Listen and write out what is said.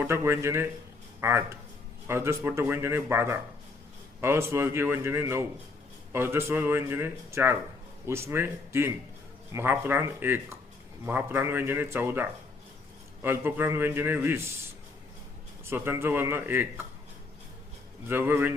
स्फोटक व्यंजने 8, अर्धस्फोटक व्यंजने 12, अस्वर्गीय व्यंजने 9, अर्धस्वर व्यंजने 4, उष्मे 3, महाप्राण 1, महाप्राण व्यंजने 14, अल्पप्राण व्यंजने 20, स्वतंत्र वर्ण 1, द्रव्य.